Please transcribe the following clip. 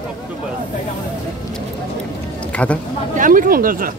खा त। क्या मिठो हुँदो रहेछ।